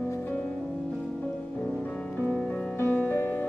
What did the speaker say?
(no speech)